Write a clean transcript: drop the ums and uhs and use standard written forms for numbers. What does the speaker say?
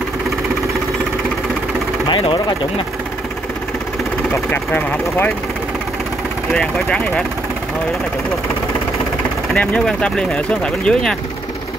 Máy nổ rất là chuẩn nè, cọc cạch ra mà không có khói đen khói trắng gì hết, hơi rất là chuẩn luôn. Anh em nhớ quan tâm liên hệ số điện thoại bên dưới nha.